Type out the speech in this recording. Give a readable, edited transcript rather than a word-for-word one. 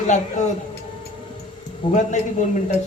लागतं, फुगत नाही ती 2 मिनिटात.